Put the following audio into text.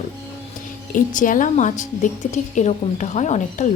এই চেলা মাছ দেখতে ঠিক এরকমটা হয়, অনেকটা।